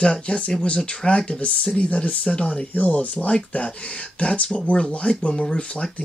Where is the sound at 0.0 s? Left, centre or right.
Left.